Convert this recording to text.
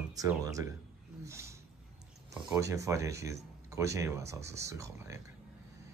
遮纹这个，把高兴放进去，高兴一晚上是睡好了应该。